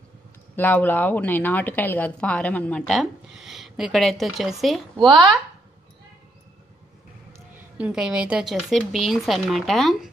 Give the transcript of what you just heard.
లావు లావు ఉన్నాయి, నాటుకాయలు కాదు ఫారం అనమాట. ఇక్కడైతే వచ్చేసి ఇంకా ఇవైతే వచ్చేసి బీన్స్ అనమాట.